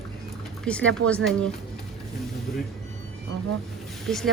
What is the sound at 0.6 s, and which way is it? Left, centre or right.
Speech, centre.